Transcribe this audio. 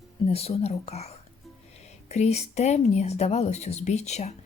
Несу на руках. Крізь темні, здавалось, узбіччя.